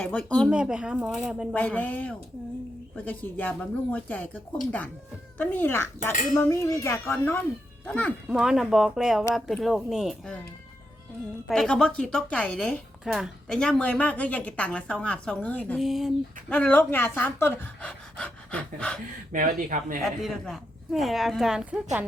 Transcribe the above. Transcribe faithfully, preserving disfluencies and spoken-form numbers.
บ่อิ่ม อ๋อแม่ไปหาหมอแล้วแม่นบ่ ไปแล้ว อืม เพิ่นก็ฉีดยาบำรุงหัวใจก็ความดันตอนนี้ล่ะยาอื่นบ่มีมียาก่อนนอนเท่านั้น หมอน่ะบอกแล้วว่าเป็นโรคนี้ เออ อืมไป แต่ก็บ่ขี้ตกใจเด้ ค่ะ แต่ยามเมื่อยมากก็ยังกิตังละเซางาบเซาเงยนะ แม่น นั่นโรคยาสามต้น แม่สวัสดีครับแม่ อันนี้ลูกล่ะ แม่อาการคือกัน